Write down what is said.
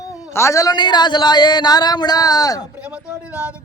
ఆశలు నీరాశలాయే నారాముడా. ప్రేమతోటి రాదు.